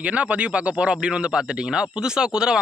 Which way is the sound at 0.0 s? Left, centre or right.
Right.